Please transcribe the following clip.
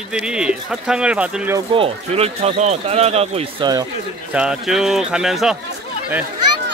이들이 사탕을 받으려고 줄을 쳐서 따라가고 있어요. 자, 쭉 가면서, 네.